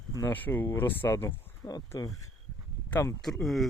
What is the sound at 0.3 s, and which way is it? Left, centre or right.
Speech, left.